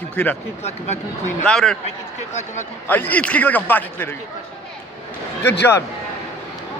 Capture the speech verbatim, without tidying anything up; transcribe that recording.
Cleaner. Kick like a vacuum cleaner. Louder. I eat cake like a vacuum cleaner. I eat cake like a vacuum cleaner. Good job.